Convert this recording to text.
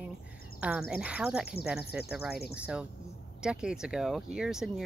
And how that can benefit the writing. So decades ago, years and years.